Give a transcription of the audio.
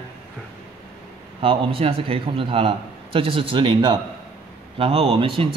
好，我们现在是可以控制它了，这就是直连的。然后我们现在。